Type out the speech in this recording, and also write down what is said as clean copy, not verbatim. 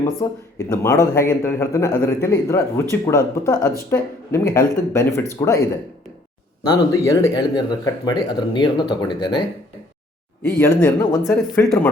Famous. ಇದನ್ನ ಮಾಡೋದು ಹೇಗೆ ಅಂತೇಳಿ ಹೇಳ್ತೇನೆ. ಅದೇ ರೀತಿಯಲ್ಲಿ ಇದರ ರುಚಿ ಕೂಡ ಅದ್ಭುತ, ಅದಷ್ಟೇ ನಿಮಗೆ ಹೆಲ್ತ್ ಬೆನಿಫಿಟ್ಸ್ ಕೂಡ ಇದೆ. ನಾನೊಂದು 2 ಎಳನೀರನ್ನ ಕಟ್ ಮಾಡಿ ಅದರ ನೀರನ್ನು ತಗೊಂಡಿದ್ದೇನೆ. ಈ ಎಳನೀರನ್ನ ಒಂದ್ಸರಿ ಫಿಲ್ಟರ್.